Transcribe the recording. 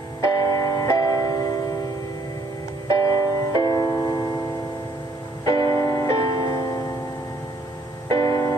(no speech)